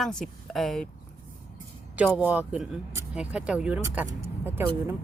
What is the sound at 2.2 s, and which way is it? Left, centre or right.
A woman's voice, centre.